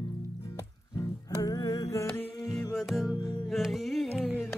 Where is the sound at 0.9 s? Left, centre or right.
Left.